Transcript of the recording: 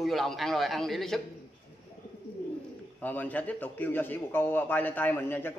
Vô lòng ăn rồi, ăn để lấy sức. Rồi mình sẽ tiếp tục kêu cho sĩ bồ câu bay lên tay mình nha cho.